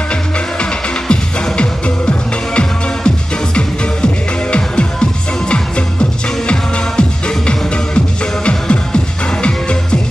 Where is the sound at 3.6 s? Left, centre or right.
Left.